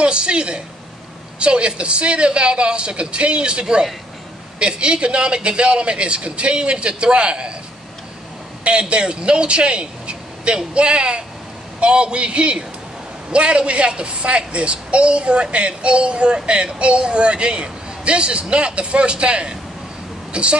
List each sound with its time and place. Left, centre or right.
0.0 s a woman's voice: right
8.6 s a woman's voice: right